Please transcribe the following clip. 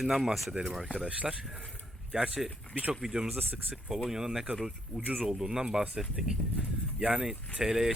Bahsedelim arkadaşlar. Gerçi birçok videomuzda sık sık Polonya'nın ne kadar ucuz olduğundan bahsettik. Yani TL'ye